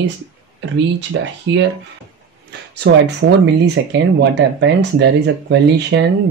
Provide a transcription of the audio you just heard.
Is reached here. So at 4 millisecond, what happens? There is a collision.